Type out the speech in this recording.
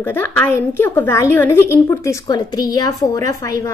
కదా, ఆ ఎన్కి ఒక వాల్యూ అనేది ఇన్పుట్ తీసుకోవాలి, 3 4 5.